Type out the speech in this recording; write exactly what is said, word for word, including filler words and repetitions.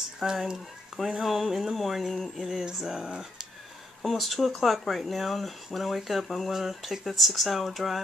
I'm going home in the morning. It is uh, almost two o'clock right now. When I wake up, I'm gonna take that six hour drive.